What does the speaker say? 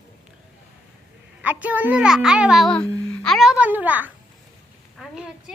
আচ্ছা বন্ধুরা, আরে বাবা, আরো বন্ধুরা, আমি হচ্ছে।